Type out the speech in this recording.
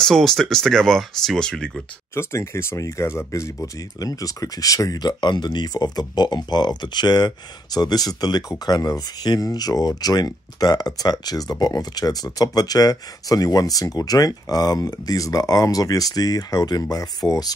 So stick this together, see what's really good. Just in case some of you guys are busybody, let me just quickly show you the underneath of the bottom part of the chair. So this is the little kind of hinge or joint that attaches the bottom of the chair to the top of the chair. It's only one single joint. These are the arms, obviously, held in by four